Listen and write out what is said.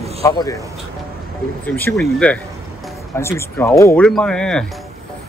사거리예요. 여기서 지금 쉬고 있는데 안 쉬고 싶지만, 오, 오랜만에.